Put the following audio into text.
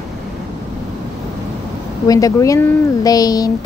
When the green lane